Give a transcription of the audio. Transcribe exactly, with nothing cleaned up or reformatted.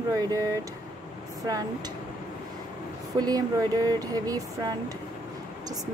Embroidered front, fully embroidered heavy front, जिसमें।